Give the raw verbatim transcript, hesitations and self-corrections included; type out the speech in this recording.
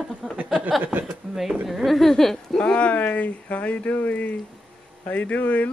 Major. Hi, how you doing? How you doing?